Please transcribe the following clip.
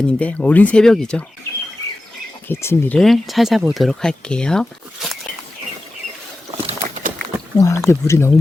아닌데 우린 새벽이죠. 개치미를 찾아보도록 할게요. 와, 근데 물이 너무